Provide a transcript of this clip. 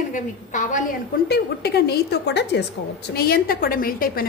కనుక మీకు కావాలి అనుకుంటే ఉట్టిగా నెయ్యితో కూడా చేసుకోవచ్చు. నెయ్యి అంతా కూడా మెల్ట్ అయిపోయిన